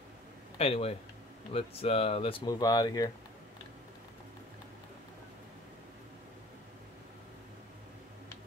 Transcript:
Anyway, let's move out of here.